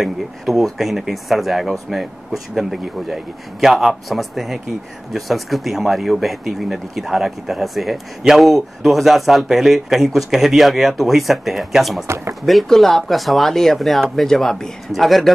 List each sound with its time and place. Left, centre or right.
0.0 s speech: centre
12.6 s speech: centre